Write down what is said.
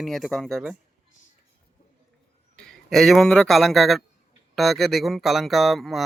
নিয়ে তো কালাঙ্কাটা। এই যে বন্ধুরা কালাঙ্কাটাকে দেখুন, কালাঙ্কা।